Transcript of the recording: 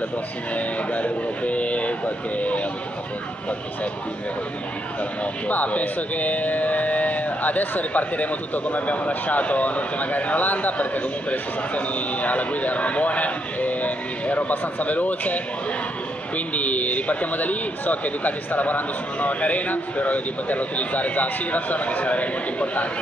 Le prossime gare europee, avete fatto qualche setting, qualche modifica alla moto? Ma penso che adesso ripartiremo tutto come abbiamo lasciato l'ultima gara in Olanda, perché comunque le sensazioni alla guida erano buone e ero abbastanza veloce, quindi ripartiamo da lì. So che Ducati sta lavorando su una nuova carena, spero di poterla utilizzare già a Silverstone, che sarebbe molto importante.